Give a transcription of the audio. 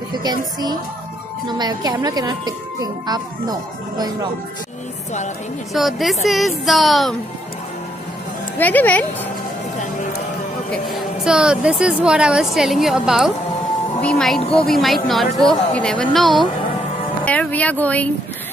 If you can see, no, my camera cannot pick thing up. No, I'm going wrong. So this is the where they went. Okay, so this is what I was telling you about. We might go, we might not go. You never know. Where we are going.